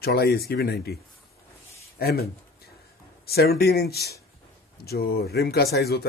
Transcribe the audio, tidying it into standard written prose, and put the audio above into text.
चौड़ाई इसकी भी 90 mm। 17 इंच जो रिम का साइज होता।